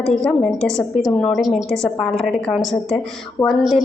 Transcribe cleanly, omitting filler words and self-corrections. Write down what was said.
ಈಗ ಮೆಂತ್ಯ ಸೊಪ್ಪು, ಇದು ನೋಡಿ, ಮೆಂತ್ಯ ಸೊಪ್ಪು ಆಲ್ರೆಡಿ ಕಾಣಿಸುತ್ತೆ. ಒಂದಿನ.